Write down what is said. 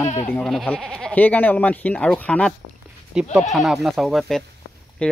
ব্ৰিডিঙৰ কাৰণে ভাল, সেইকাৰণে অলপমান ক্ষীণ। আৰু খানাত টিপ টপ খানা, আপোনাৰ চাব পাৰে পেট।